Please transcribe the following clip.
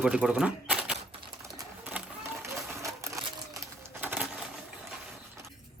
കൊട്ടി കൊടുക്കണം.